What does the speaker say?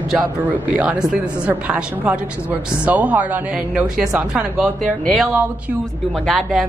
Job for Rupy. Honestly, this is her passion project. She's worked so hard on it. I know she has, so I'm trying to go out there, nail all the cues, and do my goddamn